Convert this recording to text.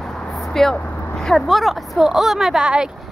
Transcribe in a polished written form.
Had water spill all over my bag.